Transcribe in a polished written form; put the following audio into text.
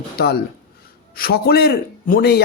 উত্তাল। সকলের মনেই।